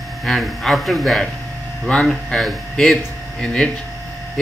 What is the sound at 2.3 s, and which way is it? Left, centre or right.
Speech, centre.